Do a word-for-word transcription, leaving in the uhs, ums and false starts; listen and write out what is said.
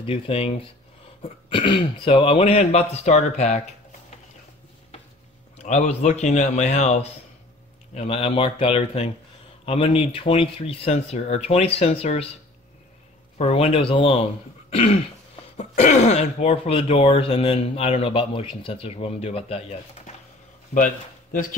Do things. So I went ahead and bought the starter pack. I was looking at my house and I marked out everything. I'm gonna need twenty-three sensor or twenty sensors for windows alone, and four for the doors, and then I don't know about motion sensors, what I'm gonna do about that yet. But this